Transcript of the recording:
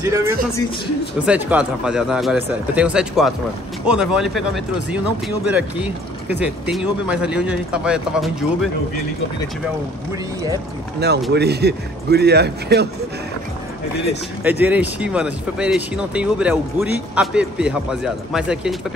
Tira mesmo sentido. 174, rapaziada. Não, agora é sério. Eu tenho 174, mano. Ô, nós vamos ali pegar o metrozinho. Não tem Uber aqui. Quer dizer, tem Uber, mas ali onde a gente tava ruim de Uber. Eu vi ali que o aplicativo é o Guri App. Não, Guri App é de Erechim. É de Erechim, mano. A gente foi pra Erechim, não tem Uber, é o Guri App, rapaziada. Mas aqui a gente vai